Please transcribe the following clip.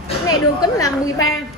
Cái này đường kính là 13.